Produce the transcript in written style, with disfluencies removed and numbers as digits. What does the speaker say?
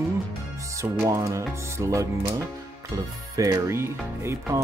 Swanna, Slugma, Clefairy, Aipom.